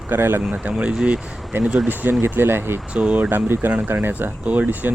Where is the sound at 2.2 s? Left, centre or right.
Right.